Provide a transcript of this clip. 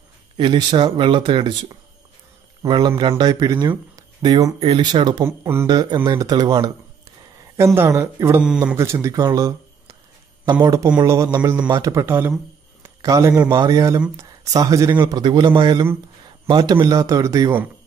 എലീശ വെള്ളത്തെ അടിച്ചു. വെള്ളം രണ്ടായി പിരിഞ്ഞു. ദൈവം എലീശയോടൊപ്പം ഉണ്ട് എന്നതിന്റെ തെളിവാണിത്. എന്താണ് ഇവിടെ നിന്ന് നമുക്ക് ചിന്തിക്കാനുള്ളത്? നമ്മോടൊപ്പമുള്ളവർ നമ്മിൽ നിന്ന് മാറ്റപ്പെട്ടാലും, കാലങ്ങൾ മാറിയാലും, സാഹചര്യങ്ങൾ പ്രതികൂലമായാലും മാറ്റമില്ലാത്ത ഒരു ദൈവം.